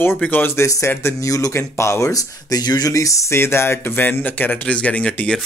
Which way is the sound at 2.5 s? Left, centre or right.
Left.